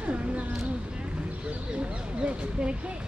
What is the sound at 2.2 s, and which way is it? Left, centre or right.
Speech, right.